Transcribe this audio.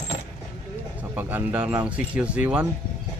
Sa pag-andar ng 6UZ1.